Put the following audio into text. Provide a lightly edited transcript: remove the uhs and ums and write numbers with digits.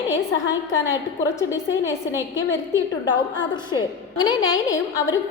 സഹായിക്കാനായിട്ട് കുറച്ച് ഡിസൈനേഴ്സിനെയൊക്കെ വരുത്തിയിട്ടുണ്ടാവും ആദർശ്. അങ്ങനെ നൈനയും അവരും.